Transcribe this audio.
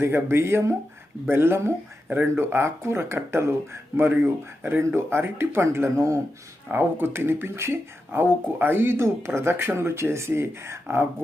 కొద్దిగా బియ్యము, బెల్లము, 2 ఆకుకూర కట్టలు మరియు 2 అరటి పండ్లను ఆవుకు తినిపించి ఆవుకు 5 ప్రదక్షిణలు చేసి ఆ.